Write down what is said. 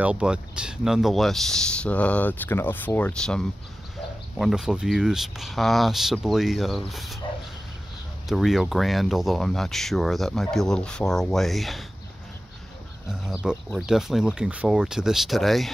But nonetheless, it's going to afford some wonderful views, possibly of the Rio Grande, although I'm not sure. That might be a little far away. But we're definitely looking forward to this today.